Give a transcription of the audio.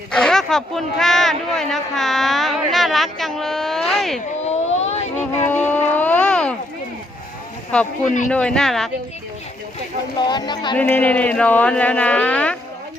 เออขอบคุณค่าด้วยนะคะ น่ารักจังเลย โอ้โห ขอบคุณด้วยน่ารัก ร้อนนะคะ นี่นี่นี่ร้อนแล้วนะ